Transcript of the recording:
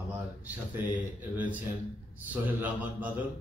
আমার সাথে রয়েছেন সোহেল রহমান বাদল।